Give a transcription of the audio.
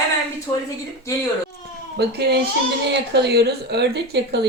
Hemen bir tuvalete gidip geliyoruz. Bakın şimdi ne yakalıyoruz? Ördek yakalıyoruz.